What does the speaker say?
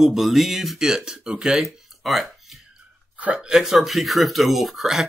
Believe it, okay? All right. XRP Crypto will crack.